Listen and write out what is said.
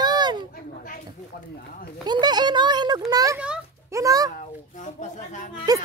Yun. Hindi, ayun oh, hinog na. Yun oh.